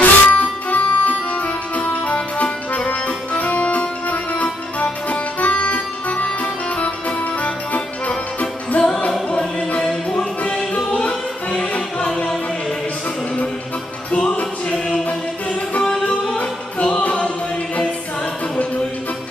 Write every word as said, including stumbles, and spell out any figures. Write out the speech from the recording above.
La poalele muntelui, pe valea Leștului, cu cereul târgului, corurile satului.